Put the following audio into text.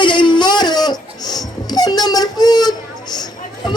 যাই মরো। আমার পুত।